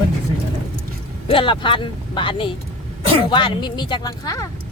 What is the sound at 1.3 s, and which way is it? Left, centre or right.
Speech, left.